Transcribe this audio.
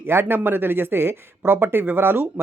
Add నెంబర్ని తెలియజేస్తే property వివరాలు.